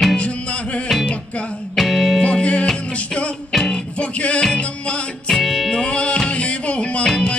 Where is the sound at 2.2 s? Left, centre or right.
Left.